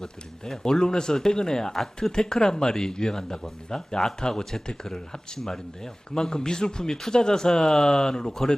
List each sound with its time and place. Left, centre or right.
0.0 s speech: centre